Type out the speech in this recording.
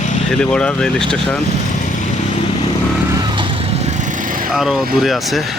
Hili border rail station আরও দূরে আছে।